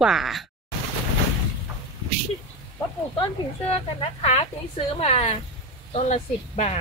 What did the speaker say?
ว่า มาปลูกต้นผีเสื้อกันนะคะที่ซื้อมา ต้นละ10 บาท